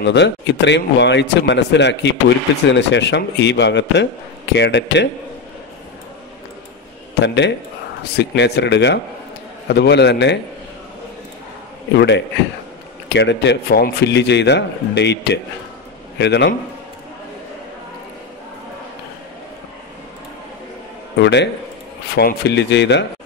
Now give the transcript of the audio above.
ഇത്രയും വായിച്ച് മനസ്സിലാക്കി പൂരിപ്പിച്ചതിന് ശേഷം ഈ ഭാഗത്ത് കേഡറ്റ് തന്റെ സിഗ്നേച്ചർ ഇടുക. അതുപോലെ തന്നെ ഇവിടെ cadet form fill ചെയ്ത ഡേറ്റ് എഴുതണം. ഇവിടെ ഫോം ഫില്ല് ചെയ്ത.